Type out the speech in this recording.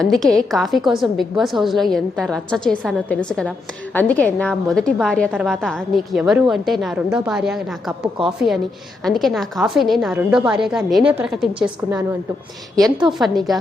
అందుకే కాఫీ కోసం big boss హౌస్లో ఎంత రచ్చ చేశానో తెలుసు కదా. అందుకే నా మొదటి భార్య తర్వాత నీకు ఎవరు అంటే నా రెండో భార్య నా కప్పు కాఫీ అని, అందుకే నా కాఫీని నా రెండో భార్యగా నేనే ప్రకటించేసుకున్నాను అంటూ ఎంతో ఫన్నీగా.